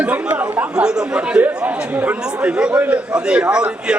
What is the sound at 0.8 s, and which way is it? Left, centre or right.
A man's voice, centre.